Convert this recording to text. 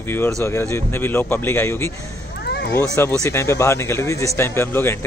Viewers वगैरह जो इतने भी लोग पब्लिक आई होगी वो सब उसी टाइम पे बाहर निकल रही थी जिस टाइम पे हम लोग एंट्री।